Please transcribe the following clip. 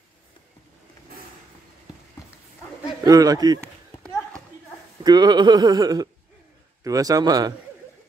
Lagi. Gol. 2 sama.